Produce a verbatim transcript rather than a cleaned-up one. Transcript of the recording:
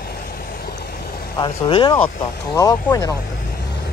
あれ、それじゃなかった？戸川公園じゃなかったっけ？